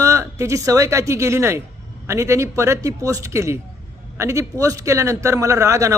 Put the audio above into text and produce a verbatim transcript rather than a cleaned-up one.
त्याची सवय काय ती गेली नाही आणि त्यांनी परत ती पोस्ट केली आणि ती पोस्ट केल्यानंतर मला राग.